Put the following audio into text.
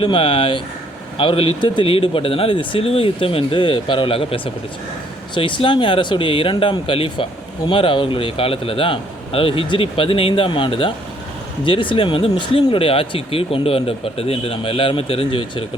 அவர்கள் யுத்தத்தில் ஈடுபட்டதனால் இது சிலுவை யுத்தம் என்று பரவலாக பேசப்பட்டுச்சு. ஸோ இஸ்லாமிய அரசுடைய இரண்டாம் கலீஃபா உமர் அவர்களுடைய காலத்தில் தான், அதாவது ஹிஜ்ரி 15ஆம் ஆண்டு தான் ஜெருசலேம் வந்து முஸ்லீம்களுடைய ஆட்சிக்கு கீழ் கொண்டு வரப்பட்டது என்று நம்ம எல்லாருமே தெரிஞ்சு வச்சுருக்கிறோம்.